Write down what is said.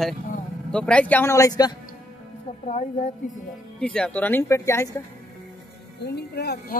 है। तो प्राइस क्या होने वाला है इसका? इसका प्राइस है 30,000। 30,000। तो रनिंग पेट क्या है इसका? रनिंग।